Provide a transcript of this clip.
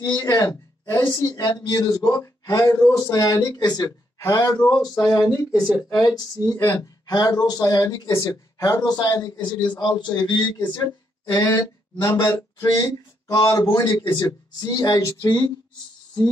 HCN means go hydrocyanic acid. Hydrocyanic acid, HCN, hydrocyanic acid. Hydrocyanic acid is also a weak acid. And number 3, carbonic acid, CH3.